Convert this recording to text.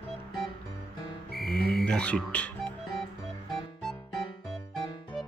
That's it.